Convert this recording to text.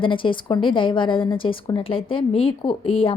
చేసుకోండి. దైవారాధన చేసుకున్నట్లయితే మీకు ఈ